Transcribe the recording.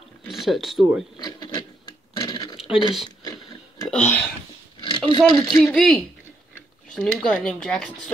Sad story. I was on the TV. There's a new guy named Jackson.